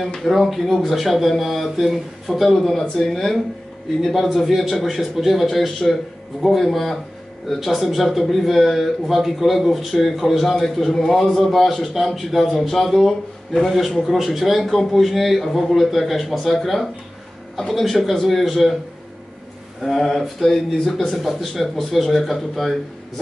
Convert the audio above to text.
Rąk i nóg zasiada na tym fotelu donacyjnym i nie bardzo wie, czego się spodziewać, a jeszcze w głowie ma czasem żartobliwe uwagi kolegów czy koleżanek, którzy mówią: o zobaczysz, tam ci dadzą czadu, nie będziesz mógł ruszyć ręką później, a w ogóle to jakaś masakra. A potem się okazuje, że w tej niezwykle sympatycznej atmosferze, jaka tutaj